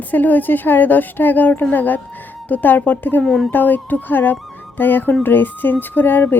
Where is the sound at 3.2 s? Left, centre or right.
Centre.